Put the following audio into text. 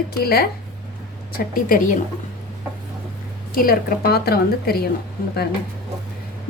கீழே சட்டி தெரியணும், கீழே இருக்கிற பாத்திரம் வந்து தெரியணும். இங்கே பாருங்கள்.